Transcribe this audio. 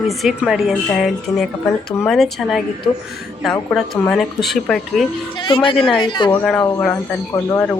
Visit ಮಾಡಿ ಅಂತ ಹೇಳ್ತೀನಿ. ಯಾಕಪ್ಪ ಅಂದರೆ ತುಂಬಾ ಚೆನ್ನಾಗಿತ್ತು. ನಾವು ಕೂಡ ತುಂಬಾ ಖುಷಿ ಪಟ್ವಿ. ತುಂಬ ದಿನ ಆಯಿತು ಹೋಗೋಣ ಹೋಗೋಣ ಅಂತ ಅಂದ್ಕೊಂಡು, ಆದರೆ.